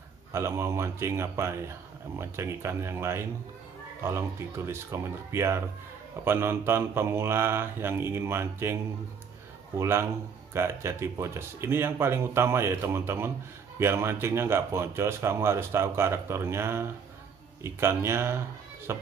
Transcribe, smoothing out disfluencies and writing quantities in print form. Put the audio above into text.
Kalau mau mancing apa ya, mancing ikan yang lain, tolong ditulis komentar biar penonton pemula yang ingin mancing pulang gak jadi boncos. Ini yang paling utama ya teman-teman, biar mancingnya nggak boncos, kamu harus tahu karakternya ikannya.